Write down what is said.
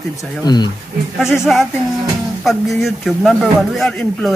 Sa'yo. Kasi sa ating pag-YouTube, number one, we are influenced.